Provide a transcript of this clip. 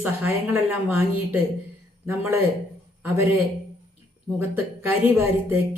സഹായങ്ങളെല്ലാം വാങ്ങിയിട്ട് നമ്മൾ അവരെ മുഖത്ത് കരിവാരി.